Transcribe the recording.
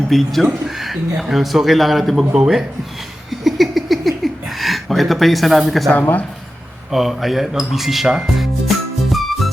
Video. So, kailangan natin magbawi. Oh, ito pa yung isa namin kasama. Oh, ayan. Oh, busy siya.